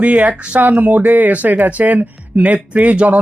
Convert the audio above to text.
Action মোডে এসে গেছেন নেত্রী।